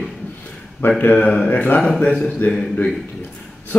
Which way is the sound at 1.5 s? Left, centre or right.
Left.